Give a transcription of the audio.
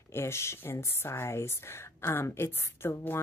Ish in size. It's the one.